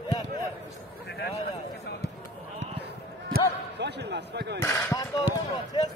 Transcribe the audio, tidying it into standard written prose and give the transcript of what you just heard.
Shoshilma, спокойно.